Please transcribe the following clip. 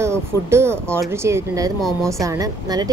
Food order ചെയ്തിട്ടുണ്ടായത് മോമോസാണ്. നല്ല.